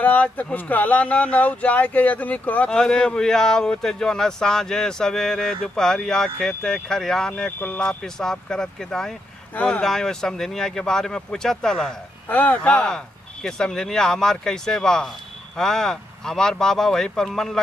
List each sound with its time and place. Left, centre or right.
0.0 s speech: centre
2.7 s speech: centre
7.5 s speech: left
8.0 s speech: centre
12.3 s speech: centre